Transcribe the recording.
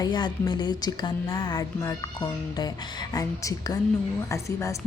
Fry ಆದಮೇಲೆ ಚಿಕನ್ನ add ಮಾಡಿಕೊಂಡೆ. And chicken ಹಸಿ ವಾಸನೆ.